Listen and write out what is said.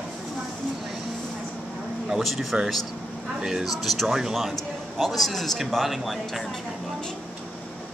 All right, what you do first is just draw your lines. All this is is combining like terms pretty much.